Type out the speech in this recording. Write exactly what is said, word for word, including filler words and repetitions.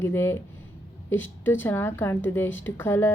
ಎಷ್ಟು ಚೆನ್ನಾಗಿ ಕಾಣ್ತಿದೆ, ಎಷ್ಟು ಕಲರ್.